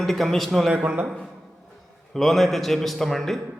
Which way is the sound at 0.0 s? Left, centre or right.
Centre.